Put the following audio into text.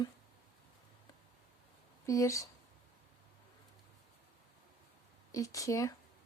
1, 2.